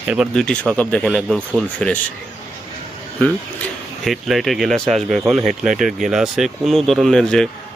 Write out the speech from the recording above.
এরপর দুইটি সকাপ দেখেন একদম ফুল ফ্রেশ। হেডলাইটের গ্লাসে আসবে এখন। হেডলাইটের গ্লাসে কোনো ধরনের যে